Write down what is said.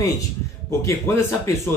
Porque quando essa pessoa